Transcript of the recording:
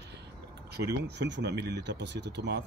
Entschuldigung, 500 Milliliter passierte Tomaten.